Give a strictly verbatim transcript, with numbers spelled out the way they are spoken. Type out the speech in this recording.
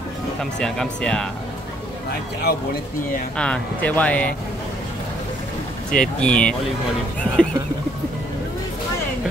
感谢感谢。来，这后无咧甜啊。啊，这我的，这个甜的。我哩我哩。